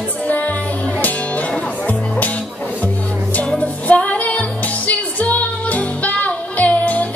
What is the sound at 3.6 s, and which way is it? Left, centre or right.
Music, left.